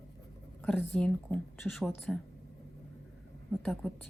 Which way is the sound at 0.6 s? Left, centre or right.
Centre.